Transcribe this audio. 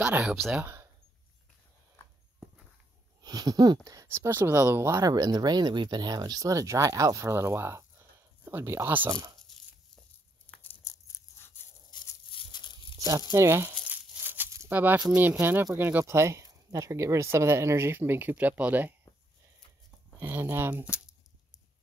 God, I hope so. Especially with all the water and the rain that we've been having. Just let it dry out for a little while. That would be awesome. So, anyway, bye-bye from me and Panda. We're going to go play. Let her get rid of some of that energy from being cooped up all day. And,